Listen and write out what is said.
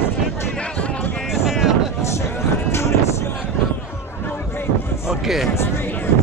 Okay.